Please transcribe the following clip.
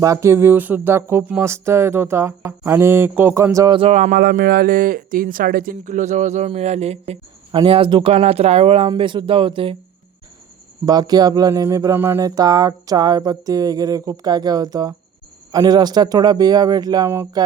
बाकी व्ह्यू सुद्धा खूप मस्त येत होता. आणि कोकम जवळजवळ आम्हाला मिळाले 3-3.5 किलो जवळजवळ मिळाले. आणि आज दुकानात रायवळ आंबे सुद्धा होते. बाकी आपला नेहमीप्रमाणे ताक, चाय पत्ती वगैरे खूप काय काय होतं. आणि रस्त्यात थोडा बिया भेटल्या मग काय.